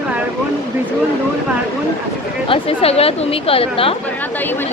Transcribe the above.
वाळवून, भिजवून, धुवून, वाळवून असे सगळे. असे सगळं तुम्ही करता. ताई म्हणजे.